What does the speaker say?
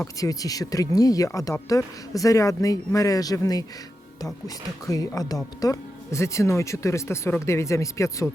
Акції оці, що 3 дні, є адаптер зарядний, мережевний. Так, ось такий адаптер. За ціною 449 замість.